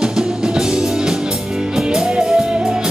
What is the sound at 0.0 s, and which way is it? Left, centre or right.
Music, centre.